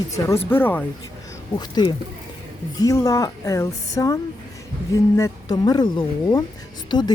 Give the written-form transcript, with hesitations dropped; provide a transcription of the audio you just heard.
Це розбирають. Ух ти. Вілла Елса, Вінетто Мерло, 100.